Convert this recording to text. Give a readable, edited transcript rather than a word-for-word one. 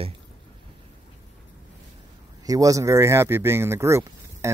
He wasn't very happy being in the group.